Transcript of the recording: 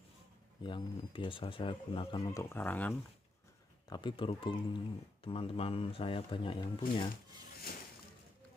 yang biasa saya gunakan untuk karangan. Tapi berhubung teman-teman saya banyak yang punya,